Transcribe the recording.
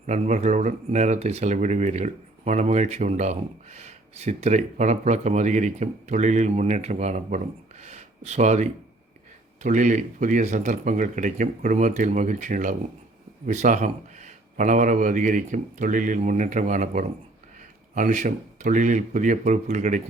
நண்பர்களுடன் நேரத்தை செலவிடுவீர்கள். மனமகிழ்ச்சி உண்டாகும். சித்திரை, பணப்புழக்கம் அதிகரிக்கும். தொழிலில் முன்னேற்றம் காணப்படும். சுவாதி, தொழிலில் புதிய சந்தர்ப்பங்கள் கிடைக்கும். குடும்பத்தில் மகிழ்ச்சி நிலவும். விசாகம், பணவரவு அதிகரிக்கும். தொழிலில் முன்னேற்றம் காணப்படும். அனுஷம், தொழிலில் புதிய பொறுப்புகள் கிடைக்கும்.